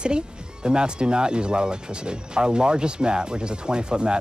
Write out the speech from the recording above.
The mats do not use a lot of electricity. Our largest mat, which is a 20-foot mat,